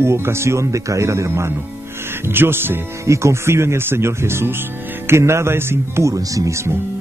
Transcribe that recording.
U ocasión de caer al hermano. Yo sé y confío en el Señor Jesús que nada es impuro en sí mismo.